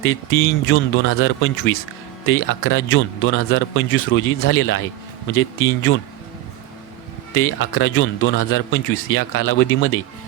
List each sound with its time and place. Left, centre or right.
0.0 s a man's voice: left
7.3 s a man's voice: left